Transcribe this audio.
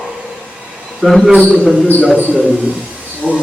ಸಣ್ಣ ರೈತರ ಸಂಖ್ಯೆ ಜಾಸ್ತಿ ಆಗಿದೆ. ಅವರು.